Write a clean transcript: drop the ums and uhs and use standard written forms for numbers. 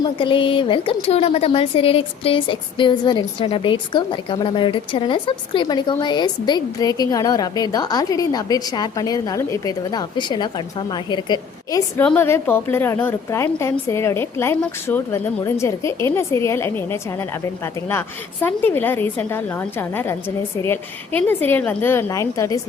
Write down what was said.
மக்களே, welcome to நம்ம Tamil serial express. Exclusive and instant அப்டேட்ஸ்க்கு மறக்காம நம்ம யூடியூப் சேனலை சப்ஸ்கிரைப் பண்ணிக்கோங்க. எஸ், பிக் பிரேக்கிங்கான ஒரு அப்டேட் தான். ஆல்ரெடி இந்த அப்டேட் ஷேர் பண்ணியிருந்தாலும் இப்போ இது வந்து அஃபிஷியலாக கன்ஃபார்ம் ஆகியிருக்கு. எஸ், ரொம்பவே பாப்புலரான ஒரு ப்ரைம் டைம் சீரியலோடைய கிளைமாக்ஸ் ஷூட் வந்து முடிஞ்சிருக்கு. என்ன சீரியல் அண்ட் என்ன சேனல் அப்படின்னு பார்த்தீங்கன்னா, சன் டிவியில் ரீசெண்டாக லான்ச் ஆன ரஞ்சனி சீரியல். இந்த சீரியல் வந்து 9:30.